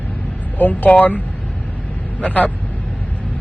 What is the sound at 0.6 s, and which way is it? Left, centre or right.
Speech, left.